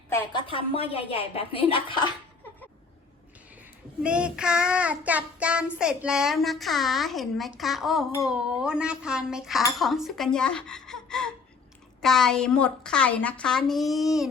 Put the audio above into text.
แต่ก็ทำหม้อใหญ่ ๆ แบบนี้นะคะ นี่ค่ะ จัดจานเสร็จแล้วนะคะ เห็นไหมคะ โอ้โห น่าทานไหมคะของสุกัญญา ไก่หมดไข่นะคะนี่